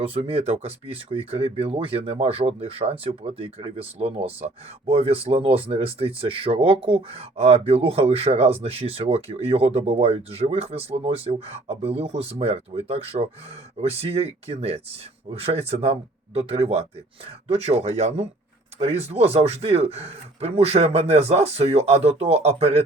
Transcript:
Розумієте, у каспійської ікри білуги нема жодних шансів проти ікри віслоноса, бо віслонос нереститься щороку, а білуга лише раз на 6 років. І його добивають з живих віслоносів, а білугу з мертвої. Так що Росії кінець. Лишається нам дотривати. До чого я? Ну, Різдво завжди примушує мене засою, а до того, а перед.